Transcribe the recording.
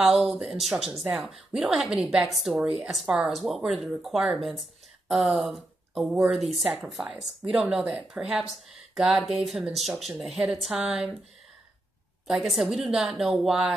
Follow the instructions. Now, we don't have any backstory as far as what were the requirements of a worthy sacrifice. We don't know that. Perhaps God gave him instruction ahead of time. Like I said, we do not know why.